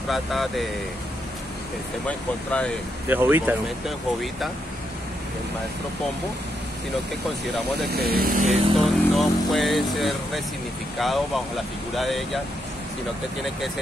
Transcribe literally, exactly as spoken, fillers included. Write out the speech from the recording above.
Trata de que estemos en contra de, de Jovita, del monumento de Jovita, del maestro Pombo, sino que consideramos de que esto no puede ser resignificado bajo la figura de ella, sino que tiene que ser